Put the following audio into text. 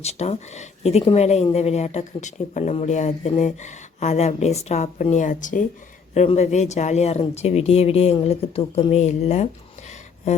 இதுக்கு மேலே இந்த விளையாட்டை கண்டினியூ பண்ண முடியாதுன்னு அதை அப்படியே ஸ்டாப் பண்ணியாச்சு. ரொம்பவே ஜாலியாக இருந்துச்சு. விடிய விடிய எங்களுக்கு தூக்கமே இல்லை.